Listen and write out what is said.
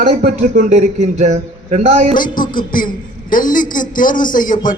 நடைபெற்றுக் கொண்டிருக்கின்ற 2000 உழைப்புக்கு பின் டெல்லிக்கு தேர்வு செய்யப்பட்ட.